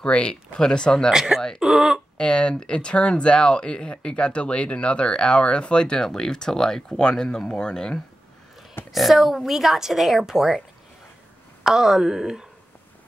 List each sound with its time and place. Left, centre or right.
0.0 s speech: left
1.1 s a woman's voice: centre
2.1 s speech: left
8.9 s a woman's voice: centre
11.6 s a woman's voice: centre